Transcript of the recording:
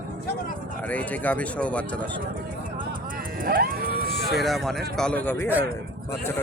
আর এই যে গাভী সহ বাচ্চা দর্শক, সেরা মানের কালো গাভী আর বাচ্চাটা।